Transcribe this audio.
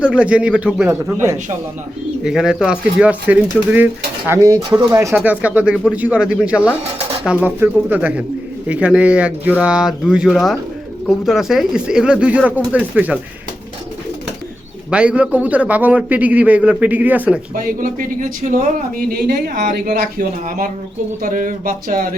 এগুলো যে নিবে ঠকবে না তো? ঠকবে? ইনশাআল্লাহ না। এখানে তো আজকে ভিউয়ার্স সেলিম চৌধুরীর আমি ছোট ভাইয়ের সাথে আজকে আপনাদেরকে পরিচয় করে দিব ইনশাল্লাহ। তার লফটের কবুতর দেখেন, এখানে এক জোড়া দুই জোড়া কবুতর আছে। এগুলো দুই জোড়া কবুতর স্পেশাল ভাই। এগুলো কবুতরের বাবা মার পেডিগ্রি ভাই, এগুলোর পেডিগ্রি আছে নাকি? ভাই এগুলো পেডিগ্রি ছিল, আমি নেই নাই, আর এগুলো রাখিও না। আমার কবুতরের বাচ্চা।